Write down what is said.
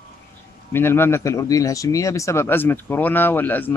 من المملكة الأردنية الهاشمية بسبب أزمة كورونا والأزمة.